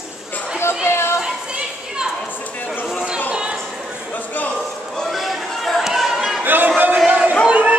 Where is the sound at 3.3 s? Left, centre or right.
Centre.